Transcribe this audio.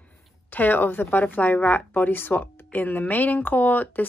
Tale of the Butterfly Rat Body Swap in the Maiden Court. This